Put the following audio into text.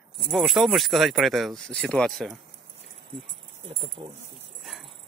Вова, что вы можете сказать про эту ситуацию? Это полный.